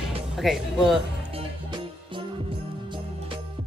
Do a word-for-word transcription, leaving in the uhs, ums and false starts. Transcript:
Okay, well.